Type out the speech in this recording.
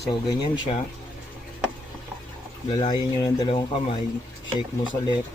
So, ganyan siya. Lalayan nyo ng dalawang kamay. Shake mo sa left.